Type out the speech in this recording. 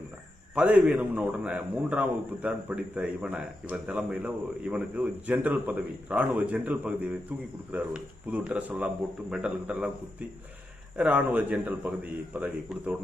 பதவி வேணும்னு உடனே 3ஆம் வகுப்பு தான் படித்த இவன் தலைமையில் இவனுக்கு ஜெனரல் பதவி, இராணுவ ஜெனரல் பதவியை தூக்கி கொடுக்குறாரு. ஒரு புது ட்ரெஸ் எல்லாம் போட்டு மெடல் கிட்டெல்லாம் குத்தி இராணுவ ஜெனரல் பதவி கொடுத்த உடனே.